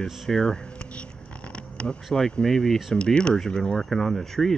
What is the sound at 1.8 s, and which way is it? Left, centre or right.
Speech, left.